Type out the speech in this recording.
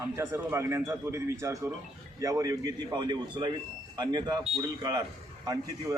आमच्या सर्व मागण्यांचा त्वरित विचार करून यावर योग्य ती पावले उचलावीत, अन्यथा पुढील काळात आणखी तीव्र.